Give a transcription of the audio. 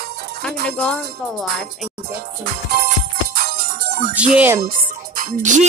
I'm gonna go on the live and get some gems.